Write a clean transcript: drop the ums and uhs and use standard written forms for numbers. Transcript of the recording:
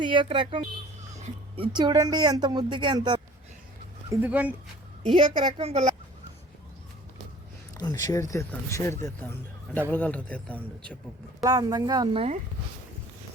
ఈ యొక్క రకం ఇది చూడండి ఎంత ముద్దుగా ఎంత. ఇదిగోండి ఈ యొక్క రకం గులాబీ. షేడ్ తీస్తాను, షేడ్ తీస్తా ఉండు, డబుల్ కలర్ తీస్తా ఉండు, చెప్పు ఇప్పుడు. చాలా అందంగా ఉన్నాయి.